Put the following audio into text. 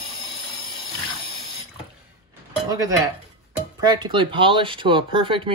Look at that. Practically polished to a perfect